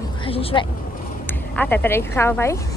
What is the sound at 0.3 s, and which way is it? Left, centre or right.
Speech, left.